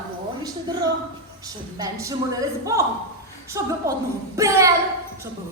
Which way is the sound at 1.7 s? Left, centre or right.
Centre.